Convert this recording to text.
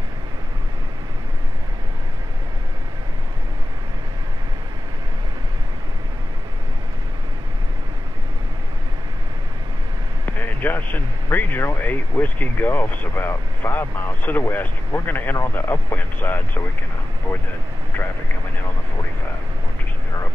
And Johnston Regional 8 Whiskey Golf's about 5 miles to the west. We're going to enter on the upwind side so we can avoid that traffic coming in on the 45. We'll just enter up.